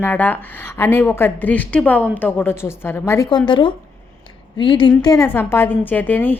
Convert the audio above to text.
అనే ఒక దృష్టి భావంతో కూడా చూస్తారు. మరికొందరు వీడింతేనా సంపాదించేది అని.